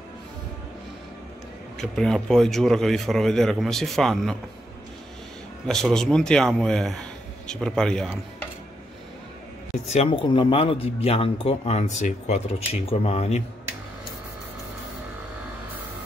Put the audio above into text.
Che prima o poi giuro che vi farò vedere come si fanno. Adesso lo smontiamo e ci prepariamo. Iniziamo con una mano di bianco, anzi 4 o 5 mani.